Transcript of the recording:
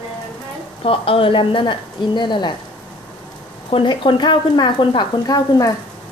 พอเออแรมนั่นน่ะอินเนี่ยนั่นแหละ คนให้คนข้าวขึ้นมา คนผักคนข้าวขึ้นมา